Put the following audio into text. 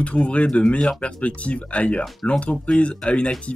Vous trouverez de meilleures perspectives ailleurs. L'entreprise a une activité